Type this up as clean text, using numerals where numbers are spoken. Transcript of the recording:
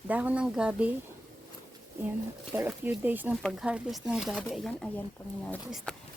Dahon ng gabi. Ayan, after a few days ng pag-harvest ng gabi, ayan, ayan pang harvest.